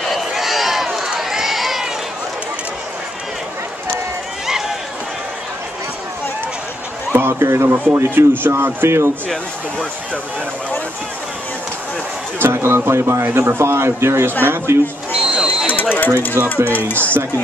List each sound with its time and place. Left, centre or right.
0.0 s run: centre
7.1 s a man's voice: right
12.4 s a man's voice: right
15.2 s a sound: centre
15.6 s a sound: left
16.6 s speech: left